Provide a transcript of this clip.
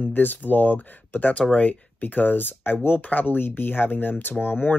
In this vlog, but that's all right because I will probably be having them tomorrow morning.